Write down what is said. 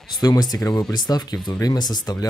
Стоимость игровой приставки в то время составляла